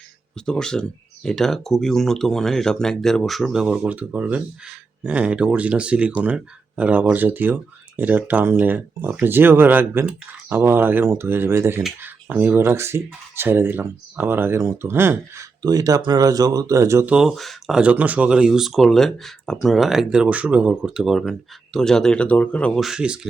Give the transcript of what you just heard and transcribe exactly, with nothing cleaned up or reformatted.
বুঝতে পারছেন? এটা খুবই উন্নত মানের, এটা আপনি এক দেড় বছর ব্যবহার করতে পারবেন। হ্যাঁ, এটা অরিজিনাল সিলিকনের রাবার জাতীয়। এটা টানলে আপনি যেভাবে রাখবেন আবার আগের মতো হয়ে যাবে। এই দেখেন, আমি এবার রাখছি, ছাইড়া দিলাম, আবার আগের মতো। হ্যাঁ, তো এটা আপনারা যত যত্ন সহকারে ইউজ করলে আপনারা এক দেড় বছর ব্যবহার করতে পারবেন। তো যাদের এটা দরকার অবশ্যই স্ক্রিন।